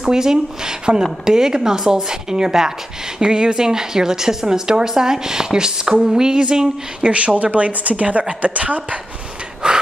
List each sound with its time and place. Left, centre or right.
0.0 s a woman's voice: centre
7.0 s a woman's voice: right
9.6 s gasp: right